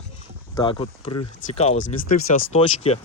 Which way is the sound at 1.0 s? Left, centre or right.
Left.